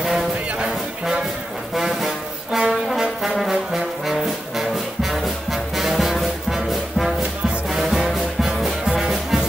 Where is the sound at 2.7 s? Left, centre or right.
Centre.